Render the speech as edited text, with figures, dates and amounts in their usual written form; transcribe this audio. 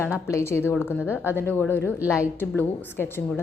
ആണ് അപ്ലൈ ചെയ്ത് കൊടുക്കുന്നത്. അതിന്റെ കൂടെ ഒരു ലൈറ്റ് ബ്ലൂ സ്കെച്ചും കൂടെ.